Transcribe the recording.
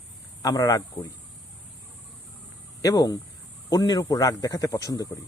আমরা রাগ করি এবং অন্যের উপর রাগ দেখাতে পছন্দ করি।